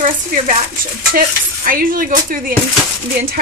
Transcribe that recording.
The rest of your batch of chips. I usually go through the entire